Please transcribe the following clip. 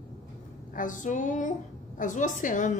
Azul, azul oceano.